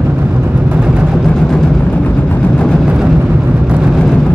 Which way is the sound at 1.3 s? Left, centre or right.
Centre.